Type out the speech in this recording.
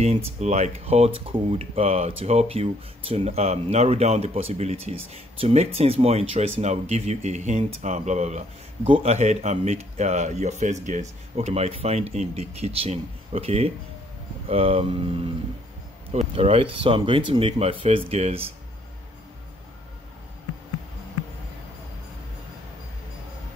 Hint like hot, cold, to help you to narrow down the possibilities. To make things more interesting, I will give you a hint, blah, blah, blah. Go ahead and make your first guess. Okay, you might find in the kitchen. Okay. All right, so I'm going to make my first guess.